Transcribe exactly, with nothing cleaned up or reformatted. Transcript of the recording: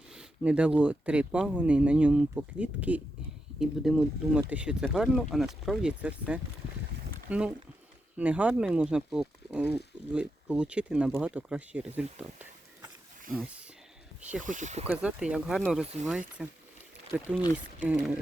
Не дало три пагони, на ньому по квітки, і будемо думати, що це гарно, а насправді це все, ну, не гарно, і можна отримати набагато кращий результат. Ось. Ще хочу показати, як гарно розвивається петунії.